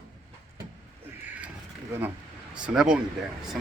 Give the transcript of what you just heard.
이거는 스냅온인데.